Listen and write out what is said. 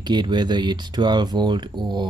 Whether it's 12 volt or